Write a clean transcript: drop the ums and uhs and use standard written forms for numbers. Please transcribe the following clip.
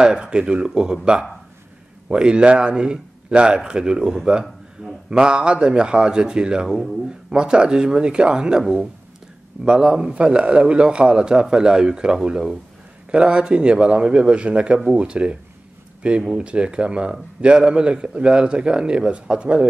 يفقد الأهبة، وإلا يعني لا يفقد الأهبة مع عدم حاجة له، محتاج بنكاح نبو، بەڵام لو حالتا فلا يكره له، كراهەتی نییە، بەڵام بێ بە ژنەکە بوترێ، پێی بوترێ کەمە دیارە ئەمە لە عیبارەتەکان نییە، بەس حتمما.